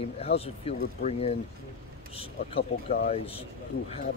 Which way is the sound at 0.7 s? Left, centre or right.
Centre.